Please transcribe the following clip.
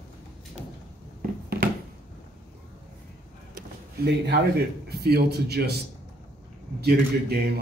Nate, how did it feel to just get a good game?